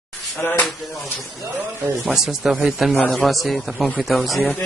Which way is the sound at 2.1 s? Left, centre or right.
Centre.